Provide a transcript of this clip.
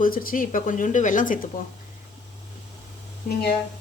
கொதிச்சிருச்சு. இப்போ கொஞ்சோண்டு வெல்லம் சேர்த்துப்போம். நீங்கள்.